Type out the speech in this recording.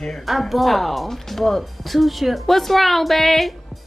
I bought two chips. What's wrong, babe?